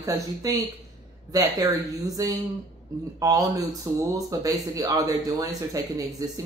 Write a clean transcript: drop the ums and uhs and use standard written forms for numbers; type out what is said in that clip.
Because you think that they're using all new tools, but basically all they're doing is they're taking the existing